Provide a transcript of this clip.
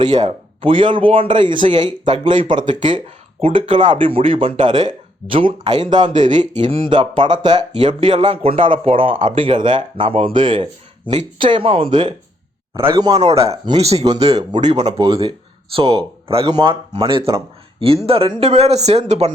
புயல் போன்ற இசையை தக்லை படத்துக்கு கொடுக்கலாம் அப்படின்னு முடிவு பண்ணிட்டாரு. ஜூன் 5ஆம் தேதி இந்த படத்தை எப்படியெல்லாம் கொண்டாட போகிறோம் அப்படிங்கிறத நாம் வந்து நிச்சயமாக வந்து ரகுமானோட மியூசிக் வந்து முடிவு பண்ண போகுது. ஸோ ரகுமான், மணிரத்னம் இந்த ரெண்டு பேரும் சேர்ந்து பண்ண.